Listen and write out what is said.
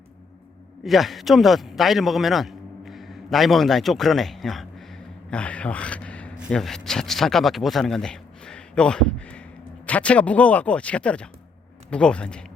이제 좀 더 나이를 먹으면은, 나이 먹은 나이 좀 그러네. 야, 야, 야, 잠깐밖에 못 사는 건데 요거 자체가 무거워갖고 지가 떨어져. 무거워서 이제.